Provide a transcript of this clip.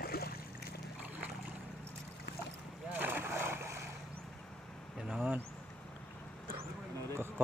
Ganon.